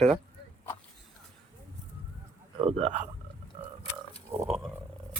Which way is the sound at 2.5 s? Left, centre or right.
Centre.